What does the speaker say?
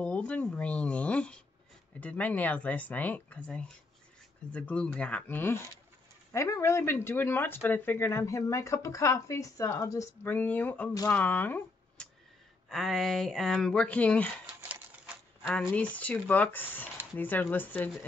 Cold and rainy. I did my nails last night because the glue got me. I haven't really been doing much, but I figured I'm having my cup of coffee, so I'll just bring you along. I am working on these two books. These are listed.